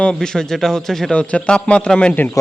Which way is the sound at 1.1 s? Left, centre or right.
Left.